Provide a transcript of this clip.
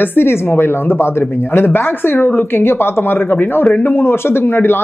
S series மொபைல்ல வந்து பார்த்திருப்பீங்க. அந்த பேக் சைடோட லுக் எங்கேயோ பார்த்த மாதிரி இருக்கு அப்படின்னா ஒரு 2-3 வருஷத்துக்கு முன்னாடி.